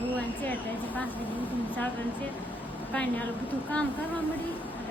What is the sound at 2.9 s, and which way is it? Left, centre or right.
Speech, centre.